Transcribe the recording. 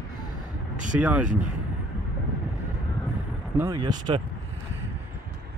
Przyjaźni. No i jeszcze.